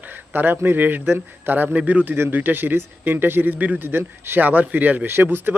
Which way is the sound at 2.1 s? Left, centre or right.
Right.